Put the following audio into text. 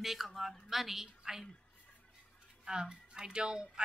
Make a lot of money. I